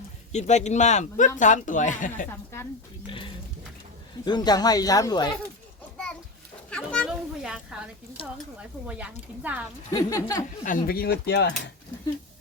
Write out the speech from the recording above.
กินไปกินมาปึ๊ดสามถ้วย มาสำกันกิน ลุงจังไม่อีกสามถ้วย ลุงผู้อยากขาวเลยกินท้องถวยผู้บ่อยากกินสาม อันไปกินก๋วยเตี๋ยวอะ